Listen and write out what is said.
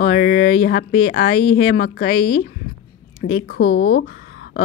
और यहाँ पे आई है मकई, देखो।